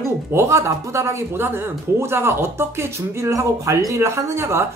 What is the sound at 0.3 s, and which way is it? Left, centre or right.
A man's voice, right.